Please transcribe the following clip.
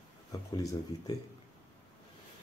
Pour les invités.